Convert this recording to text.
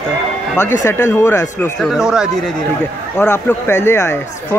बाकी सेटल हो रहा है, स्लो सेटल हो रहा है धीरे धीरे, ठीक है। और आप लोग पहले आए।